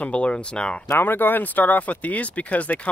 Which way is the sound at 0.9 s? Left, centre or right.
Left.